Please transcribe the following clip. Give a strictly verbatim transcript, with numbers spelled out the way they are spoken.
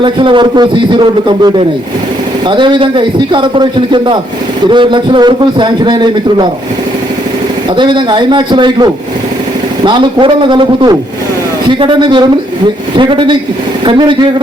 లక్షల వరకు సీసీ రోడ్లు కంప్లీట్ అయినాయి. అదేవిధంగా ఎస్సీ కార్పొరేషన్ కింద ఇరవై లక్షల వరకు శాంక్షన్ అయినాయి మిత్రులారా. అదేవిధంగా ఐమాక్స్ లైట్లు నాలుగు కూడళ్ళు కలుపుతూ చీకటిని విరమ చీకటిని కమ్యూనిటీ చీకటి.